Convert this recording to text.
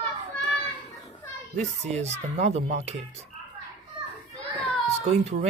This is another market. It's going to rain.